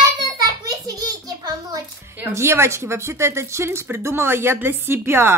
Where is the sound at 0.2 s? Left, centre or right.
Right.